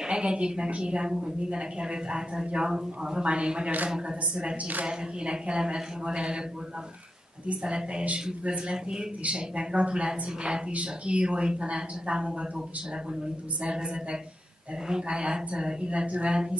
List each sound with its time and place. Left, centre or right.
0.0 s a woman's voice: right
7.6 s a woman's voice: right
13.6 s a woman's voice: right